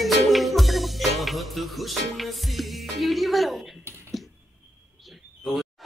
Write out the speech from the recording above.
YouTuber हो।